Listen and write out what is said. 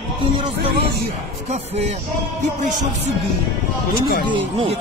Ти не роздавав їх в кафе, ти прийшов сюди, до людей, Ну,